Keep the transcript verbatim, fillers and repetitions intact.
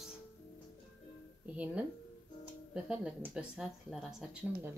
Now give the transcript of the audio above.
ይሄንን በፈለግንበት ሰዓት ለራሳችንም።